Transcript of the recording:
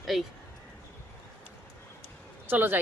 এই চলো যাই।